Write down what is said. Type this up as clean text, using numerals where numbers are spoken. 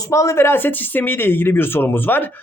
Osmanlı veraset sistemi ile ilgili bir sorumuz var.